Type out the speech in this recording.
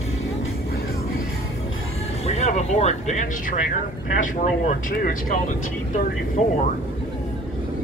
We have a more advanced trainer past World War II. It's called a T-34.